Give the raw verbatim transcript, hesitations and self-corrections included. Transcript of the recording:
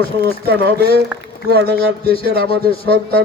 সংস্থান হবে। চুয়াডাঙ্গার দেশের আমাদের সন্তান।